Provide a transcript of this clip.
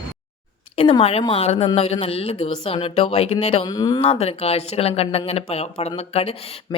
ഇന്ന് മഴ മാറി നിന്ന ഒരു നല്ല ദിവസമാണ് കേട്ടോ. വൈകുന്നേരം ഒന്നാം തരം കാഴ്ചകളും കണ്ടങ്ങനെ പടന്നക്കാട്